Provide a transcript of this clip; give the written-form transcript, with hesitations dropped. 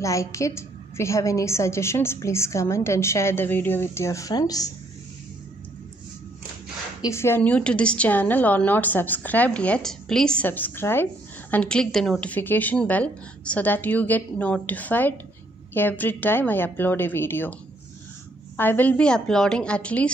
Like it. If you have any suggestions, please comment and share the video with your friends. If you are new to this channel or not subscribed yet, please subscribe and click the notification bell so that you get notified every time I upload a video. I will be uploading at least